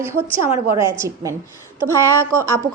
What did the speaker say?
হচ্ছে আমার বড় অ্যাচিভমেন্ট। তো ভাইয়া আপু।